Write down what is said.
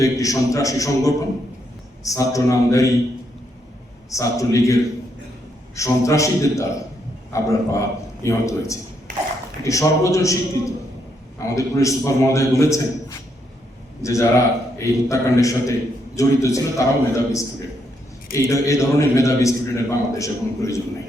একটি সন্ত্রাসী সংগঠন ছাত্র নামধারী ছাত্রলীগের সন্ত্রাসীদের দ্বারা আবরার ফাহাদ নিহত হয়েছে। এটি সর্বজন স্বীকৃত। আমাদের পুলিশ সুপার মহোদয় বলেছেন যে যারা এই হত্যাকাণ্ডের সাথে জড়িত ছিল তারাও মেধাবী স্টুডেন্ট। এই ধরনের মেধাবী স্টুডেন্টের বাংলাদেশে কোনো প্রয়োজন নেই।